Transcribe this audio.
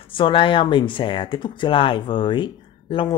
Sau đây mình sẽ tiếp tục trở lại với Long.